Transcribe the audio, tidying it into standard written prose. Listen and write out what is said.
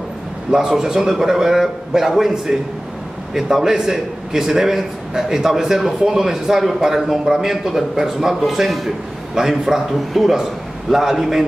La Asociación del Correo Veragüense establece que se deben establecer los fondos necesarios para el nombramiento del personal docente, las infraestructuras, la alimentación.